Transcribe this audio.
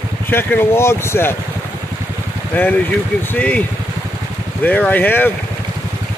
Checking a log set. And as you can see, there I have